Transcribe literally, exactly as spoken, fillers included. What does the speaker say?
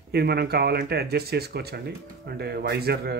ఇది మనం కావాలంటే అడ్జస్ట్ చేసుకోవచ్చు అండి, అంటే వైజర్.